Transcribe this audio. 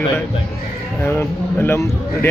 എല്ലാം റെഡി.